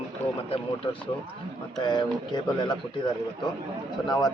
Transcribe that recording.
Pump ಮತ್ತು motors ಮತ್ತು cable ಎಲ್ಲ ಕೊಟ್ಟಿದ್ದಾರೆ ಇವತ್ತು. ಸೊ ನಾವು.